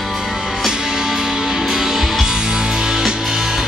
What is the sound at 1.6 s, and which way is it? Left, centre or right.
Music, centre.